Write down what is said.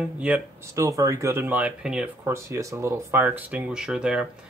Yet still very good in my opinion. Of course, he has a little fire extinguisher there.